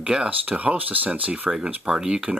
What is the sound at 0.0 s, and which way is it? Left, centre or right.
Speech, right.